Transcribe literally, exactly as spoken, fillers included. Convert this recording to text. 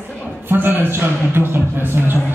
Farzandlaringiz chiroyli duo qilib qo'yasiz.